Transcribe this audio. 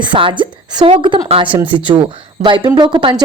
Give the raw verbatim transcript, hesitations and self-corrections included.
സാജിദ് സ്വാഗതം ആശംസിച്ചു. വൈപ്പിൻ ബ്ലോക്ക് പഞ്ചായത്ത്.